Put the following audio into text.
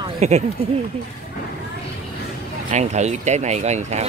Ăn thử trái này coi làm sao.